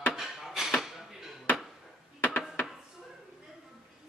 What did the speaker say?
Probably some people were. Because I sort of remember being.